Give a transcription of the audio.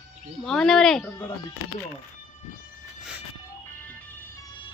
ಮೋಹನ್ ಅವರೇ.